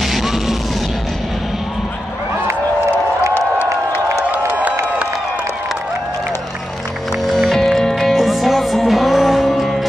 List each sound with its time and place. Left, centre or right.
0.0 s music: centre
7.2 s music: centre